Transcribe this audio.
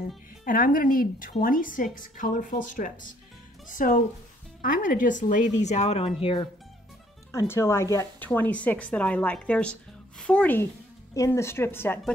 And I'm going to need 26 colorful strips. So I'm going to just lay these out on here until I get 26 that I like. There's 40 in the strip set, but